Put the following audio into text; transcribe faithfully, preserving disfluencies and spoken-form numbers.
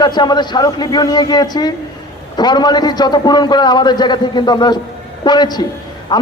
কাছে আমাদের স্মারকলিপিও নিয়ে গিয়েছি, ফর্মালিটি যত পূরণ করার আমাদের জায়গা থেকে কিন্তু আমরা করেছি।